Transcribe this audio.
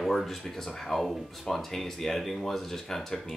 Bored just because of how spontaneous the editing was. It just kind of took me